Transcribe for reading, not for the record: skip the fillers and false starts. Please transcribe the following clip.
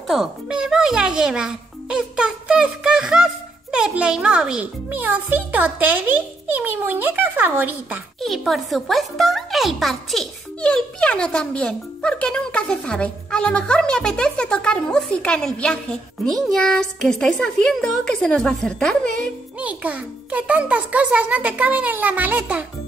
Me voy a llevar estas tres cajas de Playmobil, mi osito Teddy y mi muñeca favorita. Y por supuesto, el parchís. Y el piano también, porque nunca se sabe. A lo mejor me apetece tocar música en el viaje. Niñas, ¿qué estáis haciendo? Que se nos va a hacer tarde. Nica, que tantas cosas no te caben en la maleta.